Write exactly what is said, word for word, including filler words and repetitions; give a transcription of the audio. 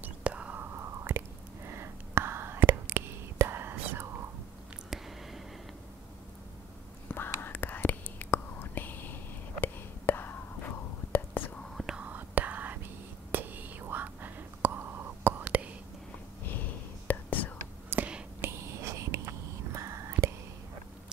一人歩き出す。曲がりくねってた二つの旅路はここで一つ西にまで。